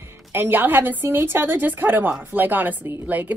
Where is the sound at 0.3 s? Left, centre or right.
Right.